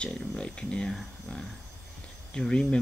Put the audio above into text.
ចែករំលែកគ្នាបាទ You.